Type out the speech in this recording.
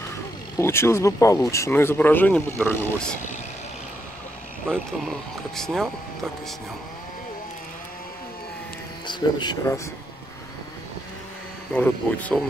Получилось бы получше, но изображение бы дрыгалось. Поэтому как снял, так и снял. В следующий раз, может, будет солнечно.